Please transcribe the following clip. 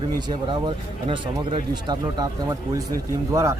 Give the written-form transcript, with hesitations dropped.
છે, બરાબર. અને સમગ્ર ડિસ્ટાફનો સ્ટાફ તેમજ પોલીસની ટીમ દ્વારા.